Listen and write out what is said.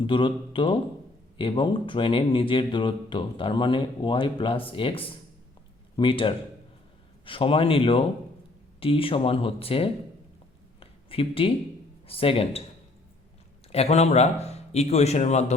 দূরত্ব এবং ট্রেনের নিজের দূরত্ব, তার মানে Y plus x metre. সময় নিল টি সমান হচ্ছে 50 সেকেন্ড। এখন আমরা ইকুয়েশনের মাধ্যমে।